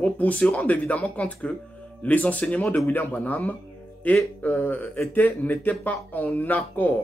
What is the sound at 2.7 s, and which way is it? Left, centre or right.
Speech, left.